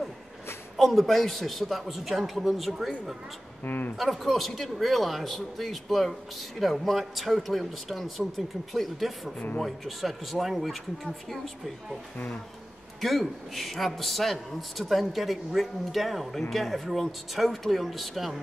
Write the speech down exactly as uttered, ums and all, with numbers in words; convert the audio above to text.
On the basis that that was a gentleman's agreement. Mm. And of course, he didn't realise that these blokes, you know, might totally understand something completely different from mm. what he just said, because language can confuse people. Mm. Gooch had the sense to then get it written down and mm. get everyone to totally understand.